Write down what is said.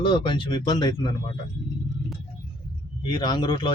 కొంచెం ఇబ్బంది అవుతుంది అనమాట. ఈ రాంగ్ రూట్లో.